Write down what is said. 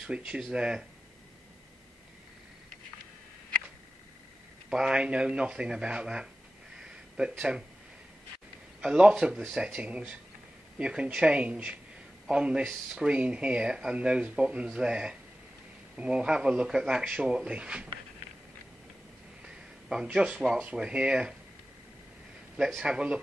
Switches there, but I know nothing about that. But a lot of the settings you can change on this screen here and those buttons there, and we'll have a look at that shortly. And just whilst we're here, let's have a look.